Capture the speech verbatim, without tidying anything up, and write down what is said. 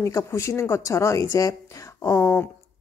그러니까 보시는 것처럼 이제 어.